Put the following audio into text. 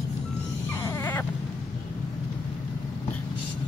(no speech)